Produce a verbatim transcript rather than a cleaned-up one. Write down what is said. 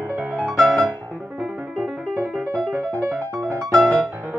(no speech)